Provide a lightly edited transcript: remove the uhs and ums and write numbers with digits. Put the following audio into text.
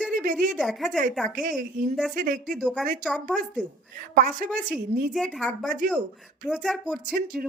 বেরিয়ে দেখা যায় তাকে ইন্দাসের একটি দোকানে চপ ভাজতেও, পাশাপাশি নিজে ঢাক বাজিয়েও প্রচার করছেন।